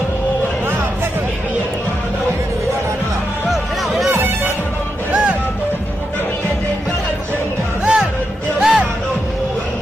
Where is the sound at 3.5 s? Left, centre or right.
Centre.